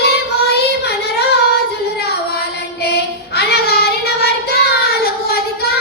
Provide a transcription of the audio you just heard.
పోయి మన రోజులు రావాలంటే అణగారిన వర్గాలకు.